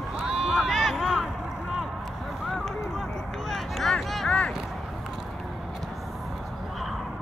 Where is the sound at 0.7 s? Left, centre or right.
Centre.